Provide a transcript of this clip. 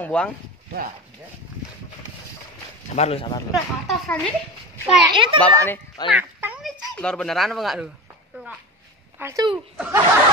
Buang. Sabar lu, sabar lu. Atas aja nih. Kayaknya Bapak nih, matang nih, Cai. Telur beneran apa enggak tuh? Enggak. Palsu.